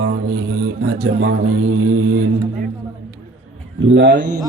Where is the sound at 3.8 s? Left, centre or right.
Right.